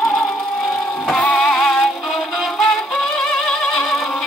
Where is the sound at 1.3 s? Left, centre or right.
Centre.